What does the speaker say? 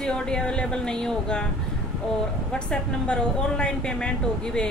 COD available नहीं होगा और व्हाट्सएप नंबर हो, ऑनलाइन पेमेंट होगी वे।